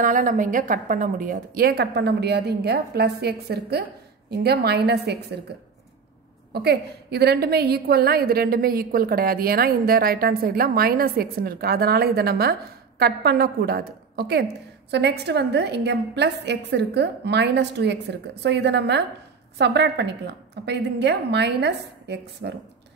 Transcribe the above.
அதனால் நம்ம இங்கே கட் பண்ண முடியாது. ஏன் கட் பண்ண முடியாது? இங்கே ப்ளஸ் எக்ஸ் இருக்குது, இங்கே மைனஸ் எக்ஸ் இருக்குது. ஓகே, இது ரெண்டுமே ஈக்குவல்னால் இது ரெண்டுமே ஈக்குவல் கிடையாது. ஏன்னா இந்த ரைட் ஹேண்ட் சைடில் மைனஸ் எக்ஸ்னு இருக்குது. அதனால் இதை நம்ம கட் பண்ணக்கூடாது. Okay, so next வந்து இங்கே ப்ளஸ் எக்ஸ் இருக்குது, மைனஸ் 2x இருக்குது. ஸோ இதை நம்ம சப்ராக்ட் பண்ணிக்கலாம். அப்போ இது இங்கே மைனஸ் எக்ஸ் வரும்.